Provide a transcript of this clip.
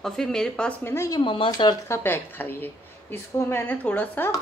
और फिर मेरे पास में ना ये ममाअर्थ का पैक था, ये इसको मैंने थोड़ा सा